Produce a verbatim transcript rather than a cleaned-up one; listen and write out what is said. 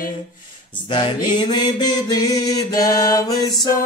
С долины беды до высот.